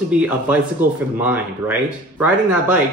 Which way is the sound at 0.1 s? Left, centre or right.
Centre.